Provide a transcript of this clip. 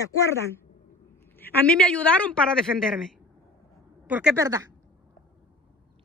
Acuerdan? A mí me ayudaron para defenderme. Porque es verdad.